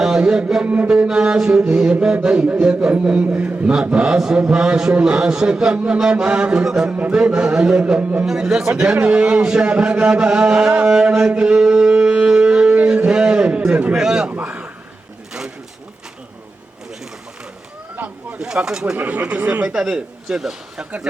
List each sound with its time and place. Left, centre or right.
0.2 s mantra: centre
0.6 s mantra: right
0.9 s mantra: centre
2.9 s speech: right
6.0 s mantra: centre
7.3 s speech: right
8.2 s mantra: centre
9.0 s speech: right
10.7 s music: right
13.9 s mantra: centre
14.4 s a sound: right
18.3 s mantra: centre
18.9 s speech: right
19.7 s mantra: centre